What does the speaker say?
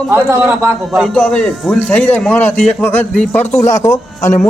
આવતા વાળા પાકો. એ તો હવે ભૂલ થઈ જાય માણસથી એક વખત, ઈ પડતું લાખો અને.